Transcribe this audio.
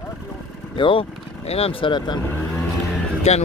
Jó? Én nem szeretem. Kenu.